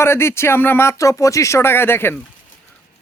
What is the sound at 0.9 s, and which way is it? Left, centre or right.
Speech, left.